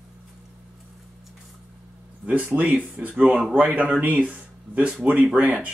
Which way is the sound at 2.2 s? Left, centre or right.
Right.